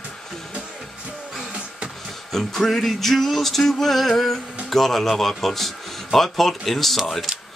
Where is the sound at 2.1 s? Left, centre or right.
Centre.